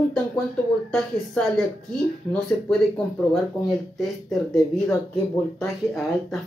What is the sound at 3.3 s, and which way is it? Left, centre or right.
Speech, centre.